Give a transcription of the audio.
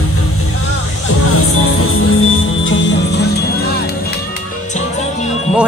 Mô.